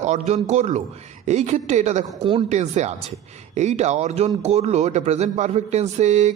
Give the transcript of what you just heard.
অর্জন করলো। এই ক্ষেত্রে এটা দেখো কোন টেন্সে আছে, এইটা অর্জন করলো, এটা প্রেজেন্ট পারফেক্ট টেন্সে।